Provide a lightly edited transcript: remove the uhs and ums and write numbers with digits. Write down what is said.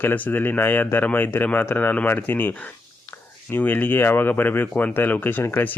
ಕೆಲಸದಲ್ಲಿ ನ್ಯಾಯ ಧರ್ಮ ಇದ್ದರೆ ಮಾತ್ರ ನಾನು ಮಾಡ್ತೀನಿ. ನೀವು ಎಲ್ಲಿಗೆ ಯಾವಾಗ ಬರಬೇಕು ಅಂತ ಲೊಕೇಶನ್ ಕಳಿಸಿ.